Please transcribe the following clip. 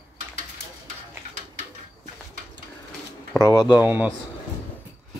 Провода у нас.